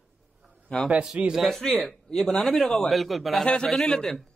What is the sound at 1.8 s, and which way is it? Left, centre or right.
A man's voice, centre.